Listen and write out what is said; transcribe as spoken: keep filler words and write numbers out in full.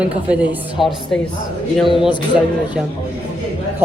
Kafedeyiz, Hars'tayız. İnanılmaz güzel bir mekan.